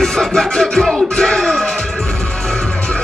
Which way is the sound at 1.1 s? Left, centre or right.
Centre.